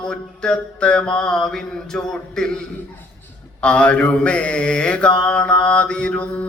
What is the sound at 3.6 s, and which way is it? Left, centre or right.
Mantra, centre.